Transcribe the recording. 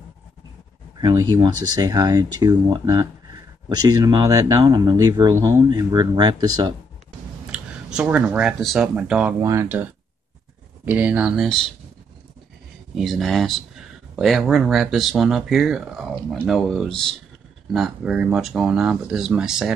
Apparently he wants to say hi too and whatnot. But she's going to mow that down. I'm going to leave her alone, and we're going to wrap this up. So we're going to wrap this up. My dog wanted to get in on this. He's an ass. But yeah, we're going to wrap this one up here. I know it was not very much going on, but this is my Saturday.